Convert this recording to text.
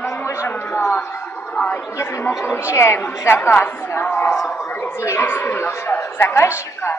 Мы можем, если мы получаем заказ, где рисунок заказчика,